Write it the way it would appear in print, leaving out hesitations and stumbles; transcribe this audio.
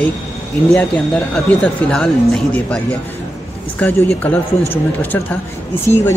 India के अंदर अभी तक फ़िलहाल नहीं दे पाई है। इसका जो ये colourful instrument cluster था, इसी वजह।